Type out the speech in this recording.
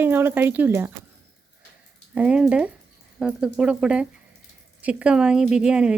അവൾ കഴിക്കില്ല. അതുകൊണ്ട് അവൾക്ക് കൂടെ കൂടെ ചിക്കൻ വാങ്ങി ബിരിയാണി.